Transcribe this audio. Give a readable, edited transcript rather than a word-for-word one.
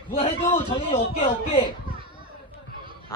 누가 해줘. 정현이 어깨 어깨.